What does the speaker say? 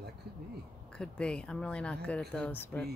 That could be. Could be. I'm really not good at those, but.